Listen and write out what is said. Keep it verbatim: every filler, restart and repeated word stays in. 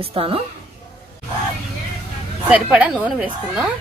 ఇస్తాను. సరిపడా నూనె వేసుకుందాం.